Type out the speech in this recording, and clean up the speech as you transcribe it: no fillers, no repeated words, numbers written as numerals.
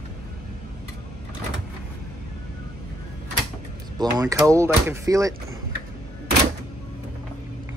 It's blowing cold, I can feel it.